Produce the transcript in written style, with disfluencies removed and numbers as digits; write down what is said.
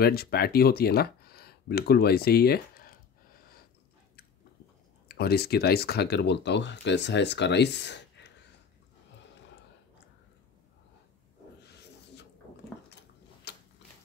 Veg patty होती है ना, बिल्कुल वैसे ही है। और इसकी राइस खाकर बोलता हूँ कैसा है इसका राइस।